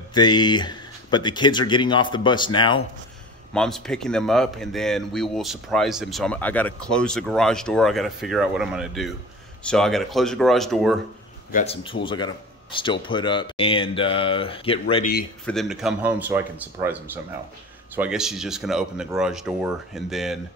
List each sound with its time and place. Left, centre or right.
0.1 s speech: centre
3.5 s speech: centre
11.5 s speech: centre
15.4 s speech: centre